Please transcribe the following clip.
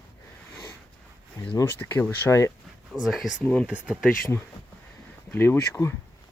І знову ж таки лишає захисну антистатичну плівочку.